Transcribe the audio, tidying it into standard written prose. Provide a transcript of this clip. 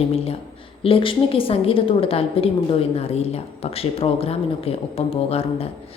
ലക്ഷ്മിക്ക് സംഗീതത്തോട് താല്പര്യമുണ്ടോ എന്ന് അറിയില്ല. പക്ഷേ പ്രോഗ്രാമിനൊക്കെ ഒപ്പം പോകാറുണ്ട്.